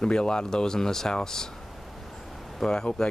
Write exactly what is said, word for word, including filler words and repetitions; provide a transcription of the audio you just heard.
Gonna be a lot of those in this house. But I hope that